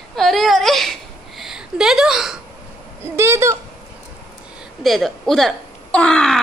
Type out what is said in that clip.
अरे अरे दे दो दे दो दे दो उधर।